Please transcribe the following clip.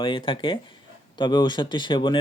হয়ে থাকে। তবে ঔষধটি সেবনের